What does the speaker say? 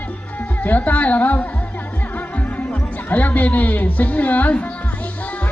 เสือใต้เหรอครับ พยัคฆ์บีดีสิงห์เหนือ